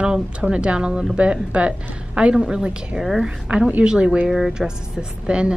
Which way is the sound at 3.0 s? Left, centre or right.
Centre.